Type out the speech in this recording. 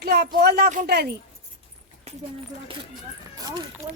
ఆ పోల్ దాకుంటుంది.